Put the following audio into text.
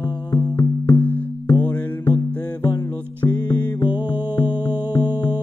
Por el monte van los chivos.